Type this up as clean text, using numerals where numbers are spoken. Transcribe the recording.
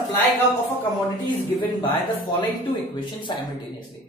Supply curve of a commodity is given by the following two equations simultaneously.